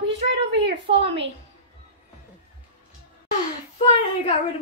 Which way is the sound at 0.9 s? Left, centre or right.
Right.